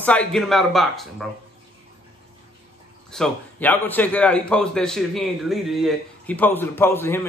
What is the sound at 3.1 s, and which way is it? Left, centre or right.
A man's voice, centre.